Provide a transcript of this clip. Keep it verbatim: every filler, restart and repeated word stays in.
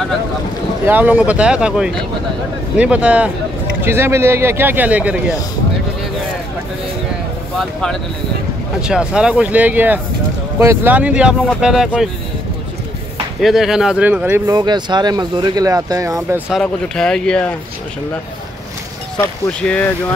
ये आप लोगों को बताया था कोई? नहीं बताया। नहीं बताया। चीज़ें भी ले गया, क्या क्या लेकर गया? ले गए, कट्टे ले गए, बाल फाड़ के ले गए। अच्छा, सारा कुछ ले गया। कोई इतला नहीं दी आप लोगों को पहले कोई? ये देखें नाज़रीन, गरीब लोग हैं, सारे मजदूरी के लिए आते हैं यहाँ पे, सारा कुछ उठाया गया है माशाल्लाह, सब कुछ ये जो है।